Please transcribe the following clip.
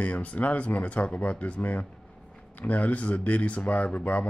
Williams, and I just want to talk about this, man. Now, this is a Diddy survivor, but I